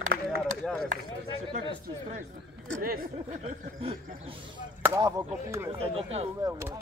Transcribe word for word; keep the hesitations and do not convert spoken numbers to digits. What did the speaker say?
Iară, iară se străzea. Bravo, copile, ăsta e copilul meu, mă.